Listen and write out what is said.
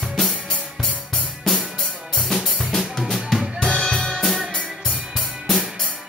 我送你一封爱的日记。